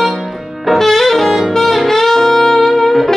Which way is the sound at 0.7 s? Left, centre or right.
Centre.